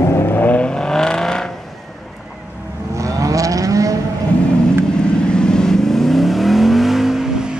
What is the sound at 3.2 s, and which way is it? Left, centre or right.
Vehicle, right.